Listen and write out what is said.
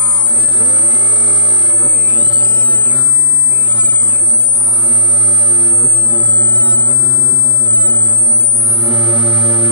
(no speech)